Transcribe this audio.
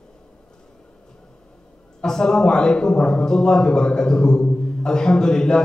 আসসালামু আলাইকুম ওয়া রাহমাতুল্লাহি ওয়া বারাকাতুহু। আলহামদুলিল্লাহ।